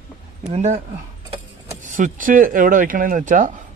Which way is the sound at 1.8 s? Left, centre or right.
Right.